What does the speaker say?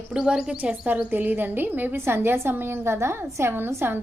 ఎప్పుడు వరకు చేస్తారో తెలియదండి. మేబీ సంధ్యా సమయం కదా, 7, 7.